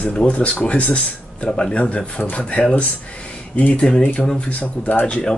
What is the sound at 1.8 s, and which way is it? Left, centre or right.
Speech, left.